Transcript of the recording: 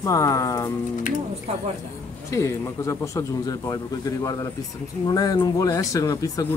Ma No, sta guardando. Sì, ma cosa posso aggiungere poi per quel che riguarda la pizza? Non vuole essere una pizza gourmet.